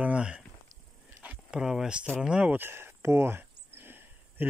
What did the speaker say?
Правая сторона, вот по